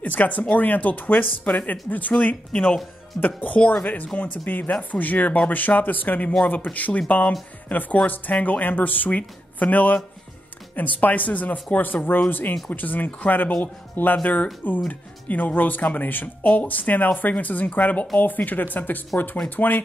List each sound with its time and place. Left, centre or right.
0.0 s speech: left